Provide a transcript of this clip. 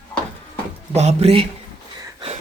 बापरे.